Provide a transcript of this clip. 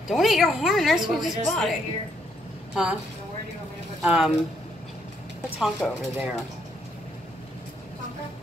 Don't eat your harness. We just bought it. Here? Huh? Where do you want me to put Put Tonka over there. Tonka?